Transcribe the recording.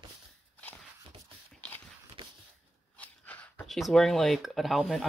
She's wearing like a helmet.